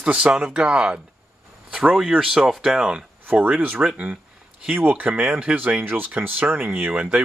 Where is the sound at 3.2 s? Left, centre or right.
Right.